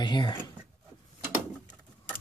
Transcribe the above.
Right here.